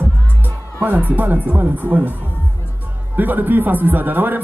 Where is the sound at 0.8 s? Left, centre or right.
Right.